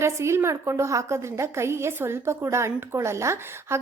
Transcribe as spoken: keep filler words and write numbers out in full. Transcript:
Seal ಮಾಡಿಕೊಂಡು ಹಾಕೋದ್ರಿಂದ ಕೈಗೆ ಸ್ವಲ್ಪ ಕೂಡ ಅಂಟ್ಕೊಳ್ಳಲ್ಲ.